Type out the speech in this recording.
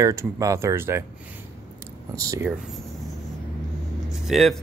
Thursday. Let's see here.